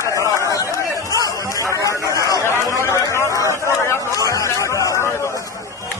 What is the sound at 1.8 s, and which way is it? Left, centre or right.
Chatter, left.